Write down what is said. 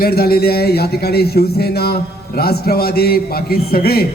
झालेली आहे. या ठिकाणी शिवसेना, राष्ट्रवादी, बाकी सगळे.